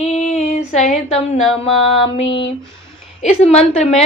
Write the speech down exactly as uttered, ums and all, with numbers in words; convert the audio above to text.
सहितं नमामि। इस मंत्र में।